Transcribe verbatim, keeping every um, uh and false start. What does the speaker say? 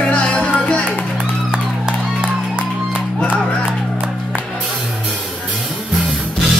Tonight, is it okay? Well, all right.